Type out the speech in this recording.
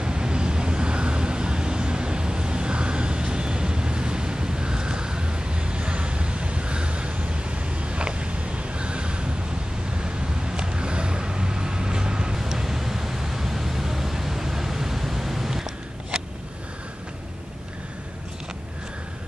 (no speech)